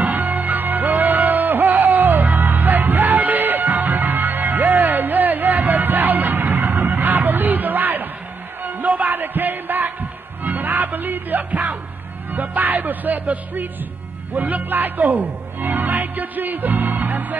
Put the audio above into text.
Oh, they tell me. Yeah, they tell me. I believe the writer. Nobody came back, but I believe the account. The Bible said the streets will look like gold. Thank you, Jesus. And said